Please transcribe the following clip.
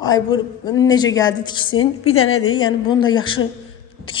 Ay bu necə gəldi tiksin. Bir dənədir, yəni bunu da yaxşı.